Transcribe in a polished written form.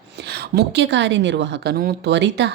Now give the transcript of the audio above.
ಮುಖ್ಯ ಕಾರ್ಯನಿರ್ವಾಹಕನು ತ್ವರಿತ.